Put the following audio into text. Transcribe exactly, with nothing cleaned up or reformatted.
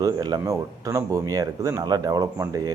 எல்லாமே ஒட்டுன பூமியாக இருக்குது. நல்லா டெவலப்மெண்ட்.